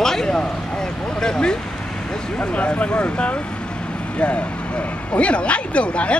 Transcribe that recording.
Light? That's me? That's you at first. Yeah. Oh, he in a light though. Now